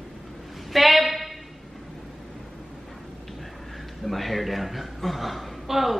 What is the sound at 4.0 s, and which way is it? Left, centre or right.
A woman's voice, centre.